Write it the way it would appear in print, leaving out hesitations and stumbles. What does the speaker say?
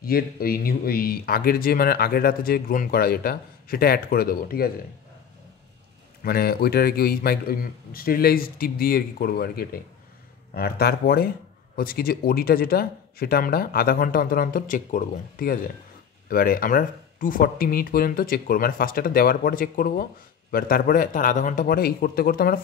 ইয়ের ওই আগের যে মানে আগের রাতে যে গ্রোন করা যেটা, সেটা অ্যাড করে দেবো, ঠিক আছে? মানে ওইটার আর কি ওই স্টেরিলাইজ টিপ দিয়ে আর কি করবো আর কি, এটাই। আর তারপরে হচ্ছে কি যে ওডিটা যেটা, সেটা আমরা আধা ঘন্টা অন্তর অন্তর চেক করবো, ঠিক আছে? এবারে আমরা 240 মিনিট পর্যন্ত চেক করবো, মানে ফার্স্ট একটা দেওয়ার পরে চেক করবো, এবার তারপরে তার আধা ঘন্টা পরে এই করতে করতে আমরা।